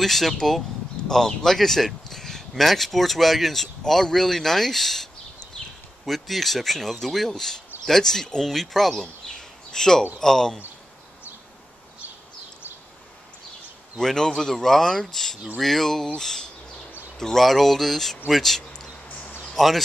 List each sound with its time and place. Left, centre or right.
0.0 s speech: centre
13.9 s speech: centre